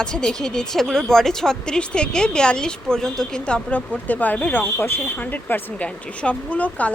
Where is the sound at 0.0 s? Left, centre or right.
Centre; by 5.7 s left.